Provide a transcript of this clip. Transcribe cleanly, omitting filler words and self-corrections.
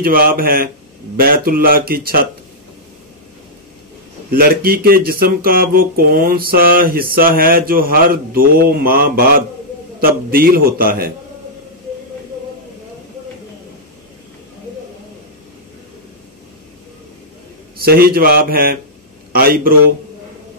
जवाब है बैतुल्लाह की छत। लड़की के जिस्म का वो कौन सा हिस्सा है जो हर 2 माह बाद तब्दील होता है? सही जवाब है आईब्रो।